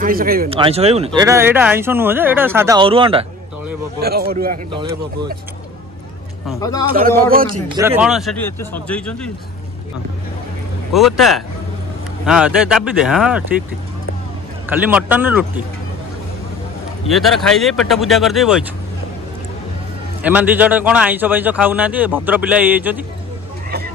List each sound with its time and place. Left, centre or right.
0.0 s speech: right
0.5 s speech: right
1.2 s a man's voice: centre
2.8 s speech: right
4.0 s speech: right
6.6 s speech: centre
6.9 s speech: right
7.4 s speech: centre
10.9 s speech: centre
14.7 s a man's voice: centre
17.1 s speech: centre
20.2 s a man's voice: centre